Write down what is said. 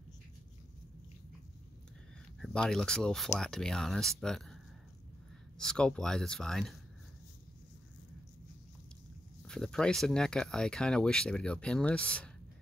Her body looks a little flat, to be honest, but sculpt-wise, it's fine. For the price of NECA, I kind of wish they would go pinless.